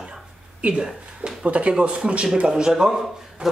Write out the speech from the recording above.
Idę po takiego skurczybyka dużego.